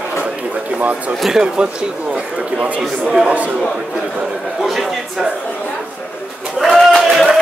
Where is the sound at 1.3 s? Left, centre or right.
Centre.